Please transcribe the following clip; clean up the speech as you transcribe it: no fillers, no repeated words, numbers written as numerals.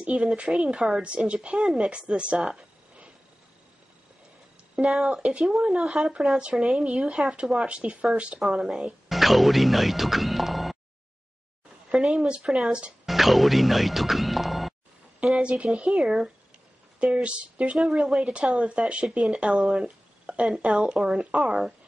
Even the trading cards in Japan mixed this up. Now, if you want to know how to pronounce her name, you have to watch the first anime. Kaori Naito-kun. Her name was pronounced Kaori Naito-kun. And as you can hear, there's no real way to tell if that should be an L or an R.